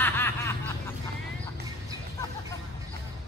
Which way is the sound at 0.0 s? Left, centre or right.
Centre.